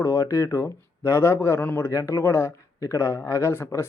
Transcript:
అటు ఇటు దాదాపుగా 2-3 గంటలు కూడా ఇక్కడ ఆగాల్సిన పరిస్థితి.